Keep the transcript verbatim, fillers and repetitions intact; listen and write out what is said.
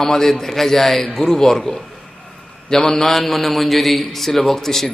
আমাদের দেখা যায় গুরুবর্গ, যেমন নয়নমণি মঞ্জুরি শ্রীল ভক্তি।